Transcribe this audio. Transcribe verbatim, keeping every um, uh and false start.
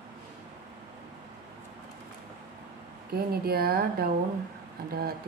Okey, ini dia daun, ada.